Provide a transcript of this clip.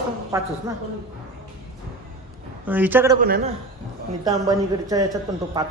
पाचच ना? हिच्याकडे पण आहे ना, नीता अंबानीकडच्या याच्यात पण तो पाच.